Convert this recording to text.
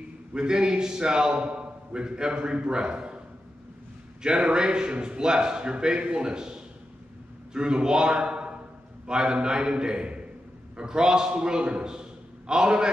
Within each cell, with every breath. Generations bless your faithfulness through the water, by the night and day, across the wilderness, out of